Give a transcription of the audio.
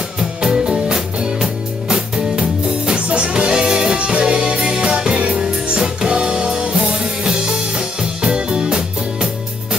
It's so strange, lady, I need some company.